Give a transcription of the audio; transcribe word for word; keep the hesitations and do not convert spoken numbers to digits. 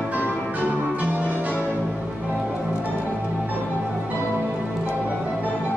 (no speech)